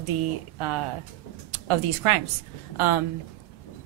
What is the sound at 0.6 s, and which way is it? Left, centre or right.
Speech, right.